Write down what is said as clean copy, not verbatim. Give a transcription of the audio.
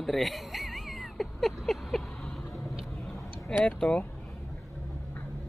Eto.